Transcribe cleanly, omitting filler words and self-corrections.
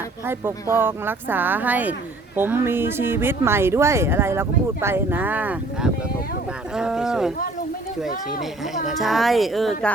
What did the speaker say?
ให้ปกป้องรักษาให้ผมมีชีวิตใหม่ด้วยอะไรเราก็พูดไปนะ ครับก็ขอบคุณมากนะครับที่ช่วยชี้แนะให้นะครับ ใช่เออก